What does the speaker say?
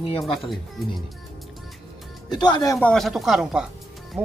Ini yang gatel ini. Itu ada yang bawa satu karung, Pak. Mau.